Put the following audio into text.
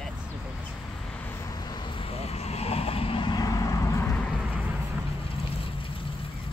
That's the bit. That's the bit.